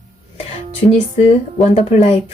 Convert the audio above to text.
주니스 원더풀 라이프.